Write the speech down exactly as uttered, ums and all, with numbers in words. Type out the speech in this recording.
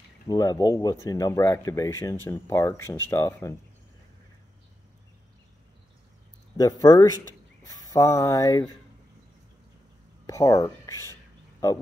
level with the number of activations and parks and stuff. And the first five parks.